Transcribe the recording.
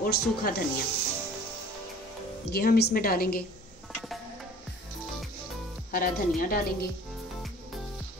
और सूखा धनिया, ये हम इसमें डालेंगे। हरा धनिया डालेंगे।